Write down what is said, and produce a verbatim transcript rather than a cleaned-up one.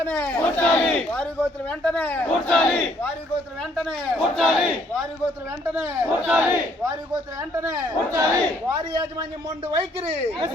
వారి గోతులు వెంటనే, వారి గోతులు వెంటనే, వారి గోతులు వెంటనే, వారి గోతులు వెంటనే, వారి యాజమాన్యం మొండి వైఖరి.